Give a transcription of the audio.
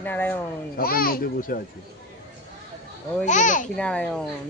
নারায়ণ সাপের মধ্যে বসে আছে। ওই যে লক্ষ্মীনারায়ণ।